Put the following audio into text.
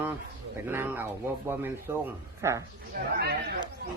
ไปนั่งเอาบ่แม่นส่ง ค่ะ